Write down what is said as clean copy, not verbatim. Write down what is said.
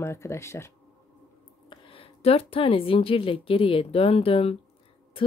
Arkadaşlar. 4 tane zincirle geriye döndüm.